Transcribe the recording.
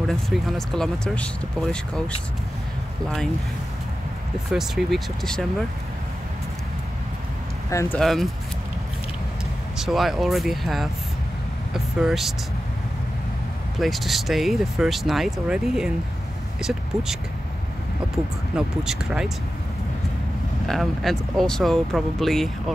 More than 300 kilometers, the Polish coast line, the first 3 weeks of December. And so I already have a first place to stay, the first night already in, is it Puck? Or Puk? No, Puck, right? And also probably